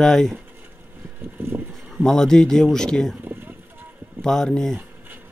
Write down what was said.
Молодые девушки, парни.